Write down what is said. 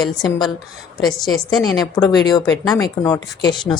Bell symbol press చేస్తే నేను ఎప్పుడు వీడియో పెట్టినా మీకు నోటిఫికేషన్.